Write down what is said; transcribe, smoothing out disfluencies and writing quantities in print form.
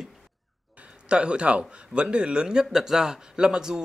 Tại hội thảo, vấn đề lớn nhất đặt ra là mặc dù